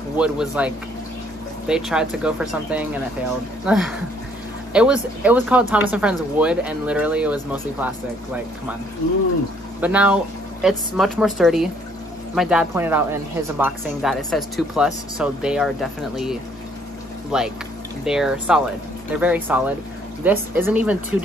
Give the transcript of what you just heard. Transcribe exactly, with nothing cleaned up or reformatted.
Wood was like, they tried to go for something and it failed. It was it was called Thomas and Friends Wood, and literally it was mostly plastic. Like, come on. Mm. But now it's much more sturdy. My dad pointed out in his unboxing that it says two plus, so they are definitely, like, they're solid. They're very solid. This isn't even too